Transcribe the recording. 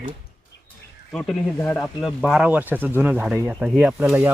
Totally हे झाड आपलं 12 वर्षाचं जुनं झाड आहे. आता हे आपल्याला या.